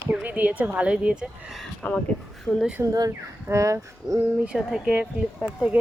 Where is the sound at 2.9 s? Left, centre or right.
Right.